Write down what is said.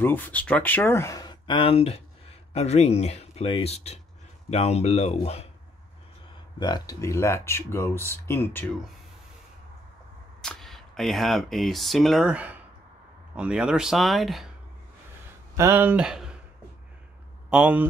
Roof structure and a ring placed down below that the latch goes into. I have a similar on the other side and on.